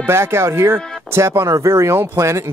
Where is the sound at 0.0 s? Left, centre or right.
Right.